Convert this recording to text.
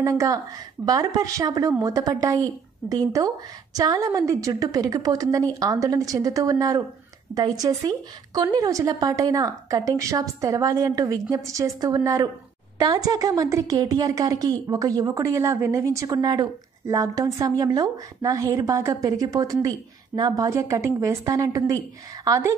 కారణంగా బార్బర్ షాపులు మూతపడ్డాయి. దీంతో చాలామంది జుట్టు పెరిగిపోతుందని ఆందోళన చెందుతూ ఉన్నారు. దయచేసి కొన్ని రోజుల పాటైనా కటింగ్ షాప్స్ తెరవాలి అంటూ విజ్ఞప్తి చేస్తూ ఉన్నారు. తాజాగా మంత్రి కేటీఆర్ గారికి ఒక యువకుడు ఇలా విన్నవించుకున్నాడు. లాక్డౌన్ సమయంలో నా హెయిర్ బాగా పెరిగిపోతుంది, నా భార్య కటింగ్ వేస్తానంటుంది. అదే